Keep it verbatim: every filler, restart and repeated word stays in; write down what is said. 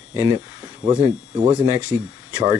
And it wasn't it wasn't actually charged.